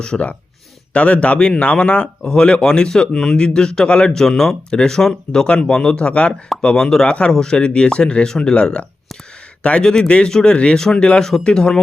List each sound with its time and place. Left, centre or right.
0.0 s a man's voice: left